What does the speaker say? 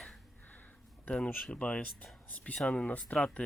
Ten już chyba jest spisany na straty.